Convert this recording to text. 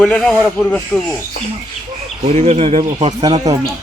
পরিবেশ করবো। পরিবেশ এটা হচ্ছে না তো।